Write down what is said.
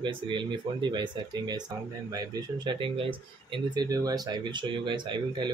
Guys, Realme phone device setting guys, sound and vibration setting guys. In this video guys, I will show you guys, I will tell you.